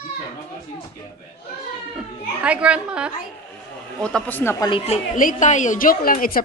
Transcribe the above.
Hi, Grandma. O, tapos na pala. Late, late tayo. Joke lang, it's a